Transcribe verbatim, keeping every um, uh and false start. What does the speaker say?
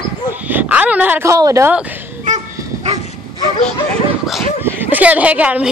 I don't know how to call a duck. It scared the heck out of me.